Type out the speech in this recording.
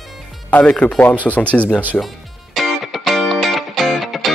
Avec le programme 66 bien sûr.